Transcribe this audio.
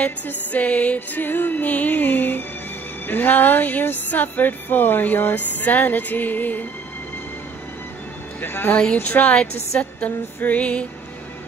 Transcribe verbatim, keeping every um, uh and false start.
To say to me, and how you suffered for your sanity, how you tried to set them free.